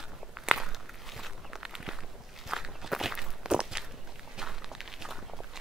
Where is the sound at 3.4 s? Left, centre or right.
Centre.